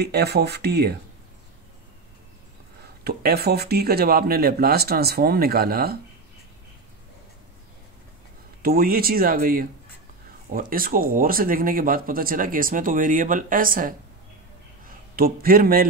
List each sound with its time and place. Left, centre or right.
0.0 s speech: right
3.0 s speech: right
8.6 s speech: right
15.1 s speech: right